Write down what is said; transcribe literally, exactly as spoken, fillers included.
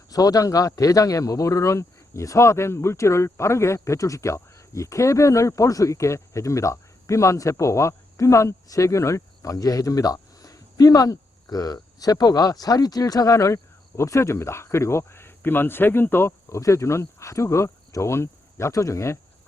소장과 대장에 머무르는 이 소화된 물질을 빠르게 배출시켜 이 쾌변을 볼 수 있게 해줍니다. 비만 세포와 비만 세균을 방지해 줍니다. 비만 그 세포가 살이 찔 시간을 없애줍니다. 그리고 비만 세균도 없애주는 아주 그 좋은 약초 중에.